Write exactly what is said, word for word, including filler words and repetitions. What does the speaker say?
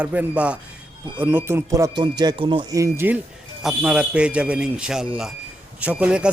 পারবেন বা নতুন পুরাতন যে কোনো ইঞ্জিল আপনারা পেয়ে যাবেন ইনশাআল্লাহ। সকলের কাছে।